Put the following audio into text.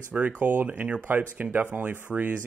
It's very cold and your pipes can definitely freeze.